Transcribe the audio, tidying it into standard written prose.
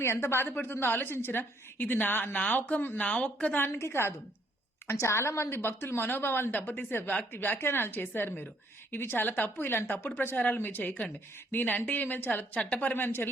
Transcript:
ఎంత బాధ పెడుతుందో ఆలోచించరా? ఇది నా ఒక్కదానికి కాదు, చాలా మంది భక్తుల మనోభావాలను దెబ్బతీసే వ్యాఖ్యానాలు చేశారు మీరు. ఇవి చాలా తప్పు. ఇలాంటి తప్పుడు ప్రచారాలు మీరు చేయకండి. నేను ఎన్టీవీ మీద చాలా చట్టపరమైన చర్యలు.